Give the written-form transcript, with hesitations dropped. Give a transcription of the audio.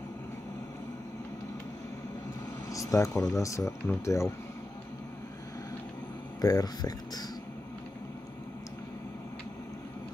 Stai acolo, da, să nu te iau. Perfect.